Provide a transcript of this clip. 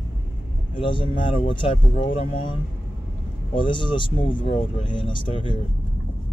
It doesn't matter what type of road I'm on. Well, this is a smooth road right here, and I still hear it.